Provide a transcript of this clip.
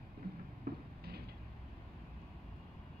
(no speech)